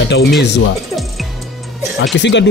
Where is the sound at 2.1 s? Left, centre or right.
Left.